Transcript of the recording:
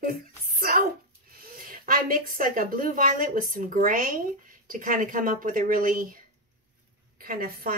So I mixed like a blue violet with some gray to kind of come up with a really kind of fun.